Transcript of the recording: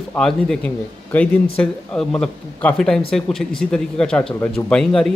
आज नहीं देखेंगे, कई दिन से मतलब काफ़ी टाइम से कुछ इसी तरीके का चार्ट चल रहा है। जो बाइंग आ रही है।